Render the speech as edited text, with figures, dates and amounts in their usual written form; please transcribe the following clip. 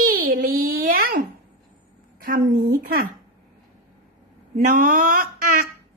เลี้ยง คำนี้ค่ะ นออะ